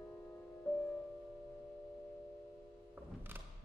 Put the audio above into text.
(no speech)